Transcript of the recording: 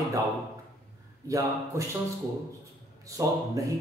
Doubt या questions को solve नहीं।